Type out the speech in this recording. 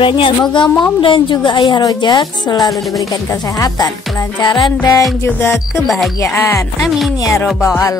Semoga Mom dan juga Ayah Rojak selalu diberikan kesehatan, kelancaran, dan juga kebahagiaan. Amin ya robbal.